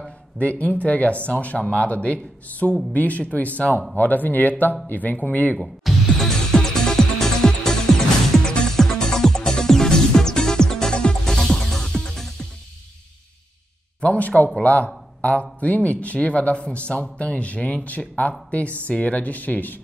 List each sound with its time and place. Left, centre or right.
0.4 s speech: left
5.6 s music: centre
14.0 s speech: left